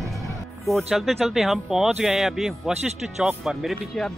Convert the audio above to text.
तो चलते चलते हम पहुंच गए हैं अभी वशिष्ठ चौक पर। मेरे पीछे आप